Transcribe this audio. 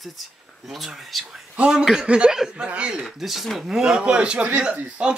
Mulțumesc, coaie. Hai mă, că dacă dezbracă ele. De ce să mă? Nu, coaie, ceva, am.